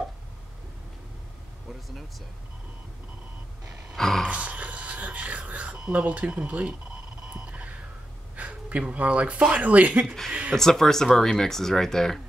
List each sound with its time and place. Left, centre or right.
3.9 s a sound: centre
4.3 s speech: right
8.4 s speech: right
10.0 s speech: centre